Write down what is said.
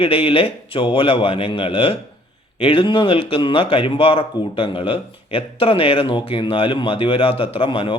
ഇടയിലെ ചോലവനങ്ങൾ, എഴുന്നു നിൽക്കുന്ന കരിമ്പാറക്കൂട്ടങ്ങൾ, എത്ര നേരം നോക്കി നിന്നാലും മതിവരാത്തത്ര.